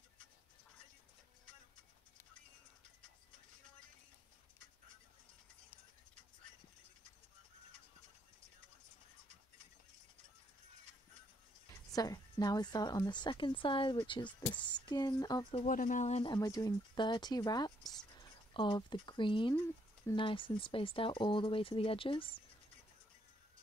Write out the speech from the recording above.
So now we start on the second side, which is the skin of the watermelon, and we're doing 30 wraps of the green, nice and spaced out all the way to the edges.